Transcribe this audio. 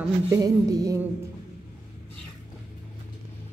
I'm bending.